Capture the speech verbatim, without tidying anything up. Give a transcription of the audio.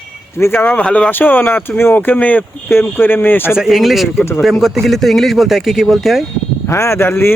তুমি কি আমার ভালোবাসো না তুমি ওকে মেয়ে প্রেম করে মেয়ের সাথে প্রেম আচ্ছা, ইংলিশ করে করতে প্রেম করতে গেলে তো ইংলিশ বলতে হয়, কি কি বলতে হয়? হ্যাঁ, ডার্লিং।